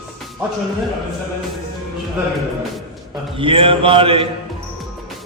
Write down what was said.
Aç önüne. Şimdi ver göbeğini. Yeah, buddy.